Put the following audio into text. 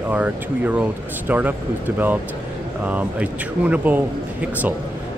Are a 2-year-old startup who's developed a tunable pixel.